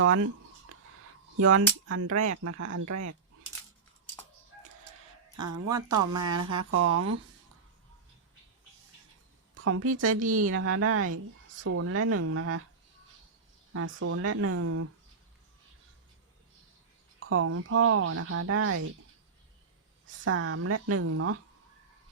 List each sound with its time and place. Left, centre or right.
0.0 s speech: right
6.0 s speech: centre
6.7 s speech: right
9.6 s speech: right
13.7 s speech: right
17.2 s speech: right
20.1 s speech: right